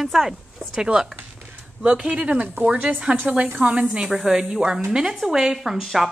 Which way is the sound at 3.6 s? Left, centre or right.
Right.